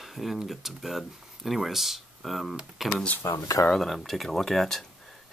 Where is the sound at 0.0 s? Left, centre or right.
Centre.